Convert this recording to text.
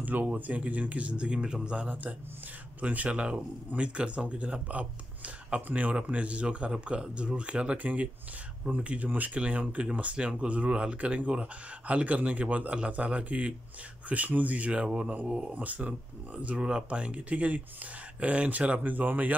लोग होते हैं कि जिनकी ज़िंदगी में रमज़ान आता है। तो इंशाअल्लाह उम्मीद करता हूँ कि जनाब आप अपने और अपने अज़ीज़ व अक़ारिब का ज़रूर ख्याल रखेंगे और उनकी जो मुश्किलें हैं, उनके जो मसले हैं, उनको ज़रूर हल करेंगे और हल करने के बाद अल्लाह ताला की खुशनुदी जो है वो ना वो मसलन ज़रूर आप पाएंगे। ठीक है जी, इंशाअल्लाह अपनी दुआ में।